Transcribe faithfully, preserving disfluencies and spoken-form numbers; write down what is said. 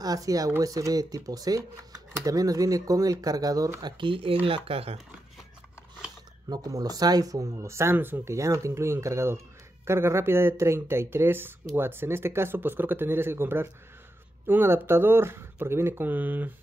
Hacia U S B tipo C, y también nos viene con el cargador aquí en la caja. No como los iPhone o los Samsung, que ya no te incluyen cargador. Carga rápida de treinta y tres watts. En este caso, pues creo que tendrías que comprar un adaptador, porque viene con